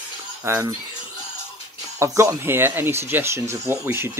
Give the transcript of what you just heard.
I've got them here. Any suggestions of what we should